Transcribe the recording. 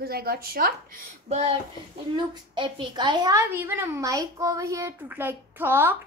Because I got shot, but it looks epic. I have even a mic over here to like talk.